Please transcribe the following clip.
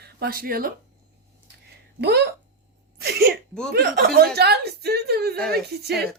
Başlayalım. Bu ocağın üstünü temizlemek için. Evet.